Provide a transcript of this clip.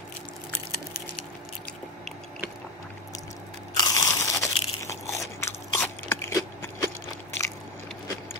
(no speech)